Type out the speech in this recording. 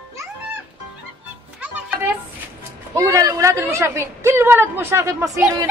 بس هو للأولاد المشاغبين، كل ولد مشاغب مصيره.